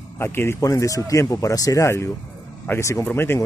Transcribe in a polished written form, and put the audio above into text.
A que disponen de su tiempo para hacer algo, a que se comprometen con